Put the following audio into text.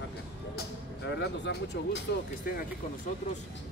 La verdad nos da mucho gusto que estén aquí con nosotros.